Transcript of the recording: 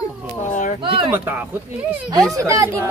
Four. Hindi ka matakot eh. Ay, si Daddy.